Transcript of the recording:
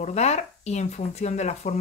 Bordar y en función de la forma.